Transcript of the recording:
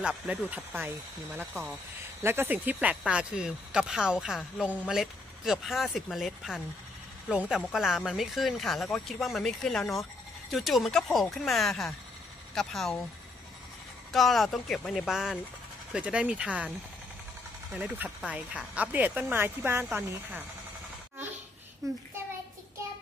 หรับฤดูถัดไปมีมะละกอ แล้วก็สิ่งที่แปลกตาคือกะเพราค่ะ ลงเมล็ดเกือบ 50 เมล็ดพันธุ์ลงแต่มกรามันไม่ขึ้นค่ะ แล้วก็คิดว่ามันไม่ขึ้นแล้วเนาะจู่ๆมันก็โผล่ขึ้นมาค่ะ กะเพรา ก็เราต้องเก็บไว้ในบ้านเผื่อจะได้มีทาน ในฤดูถัดไปค่ะ อัปเดตต้นไม้ที่บ้านตอนนี้ค่ะ จะไปจิแก้